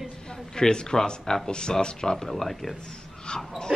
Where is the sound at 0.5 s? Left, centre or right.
Left.